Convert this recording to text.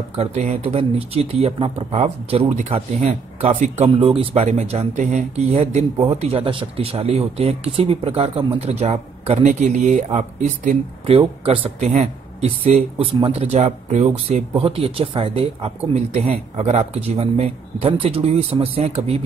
करते हैं तो वह निश्चित ही अपना प्रभाव जरूर दिखाते हैं। काफी कम लोग इस बारे में जानते हैं कि यह दिन बहुत ही ज्यादा शक्तिशाली होते हैं। किसी भी प्रकार का मंत्र जाप करने के लिए आप इस दिन प्रयोग कर सकते हैं। इससे उस मंत्र जाप प्रयोग से बहुत ही अच्छे फायदे आपको मिलते हैं। अगर आपके जीवन में धन से जुड़ी हुई समस्याएं कभी भी